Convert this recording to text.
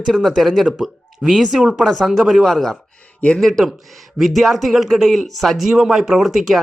വെച്ചിരുന്ന തെരഞ്ഞെടുപ്പ്, VC ഉൾപ്പെടെ സംഘപരിവാറുകാർ. എന്നിട്ടും വിദ്യാർത്ഥികൾക്കിടയിൽ സജീവമായി പ്രവർത്തിക്കാൻ.